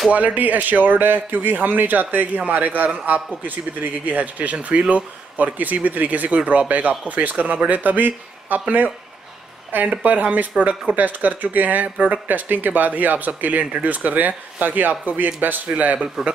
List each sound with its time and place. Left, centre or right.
0.1 s a man's voice: right